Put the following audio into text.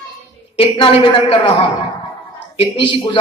इतना निवेदन कर रहा हूं, इतनी सी।